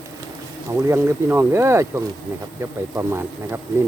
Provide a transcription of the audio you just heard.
เอาเรื่องเด้อพี่น้องเด้อช่วงนี้นะครับจะไปประมาณนะครับเน้น